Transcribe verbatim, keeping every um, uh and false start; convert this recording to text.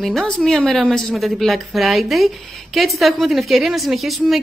Μηνός, μία μέρα αμέσως μετά την Black Friday, και έτσι θα έχουμε την ευκαιρία να συνεχίσουμε.